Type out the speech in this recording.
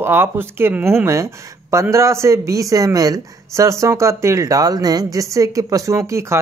आप उसके मुंह में 15 से 20 ml सरसों का तेल डाल दें, जिससे कि पशुओं की।